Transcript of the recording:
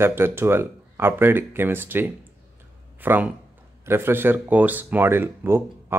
Chapter 12, Applied Chemistry, from Refresher Course Module Book.